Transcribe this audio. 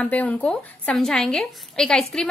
पे उनको समझाएंगे। एक आइसक्रीम।